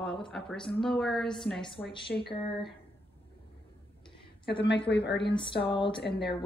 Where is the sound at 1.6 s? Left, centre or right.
Centre.